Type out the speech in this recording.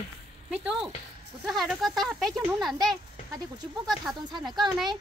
Mấy tu, của tôi hai đứa có ta bé cho nó nè đây, hai đứa của chú bố có thả tuần sai này con này.